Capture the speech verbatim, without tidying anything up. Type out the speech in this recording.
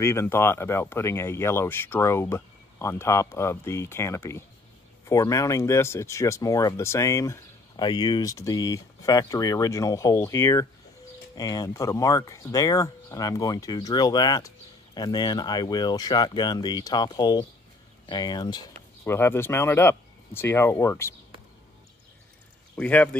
I've even thought about putting a yellow strobe on top of the canopy. For mounting this, it's just more of the same. I used the factory original hole here and put a mark there, and I'm going to drill that, and then I will shotgun the top hole, and we'll have this mounted up and see how it works. We have the